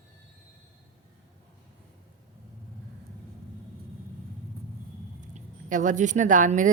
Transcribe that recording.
ఎవరు చూసినా దాని మీద.